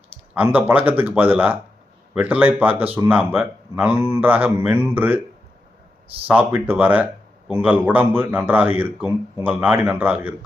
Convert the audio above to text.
அந்த பழக்கத்துக்கு பதிலாக வெற்றிலை பாக்க சுண்ணாம்பை நன்றாக மென்று சாப்பிட்டு வர உங்கள் உடம்பு நன்றாக இருக்கும், உங்கள் நாடி நன்றாக இருக்கும்.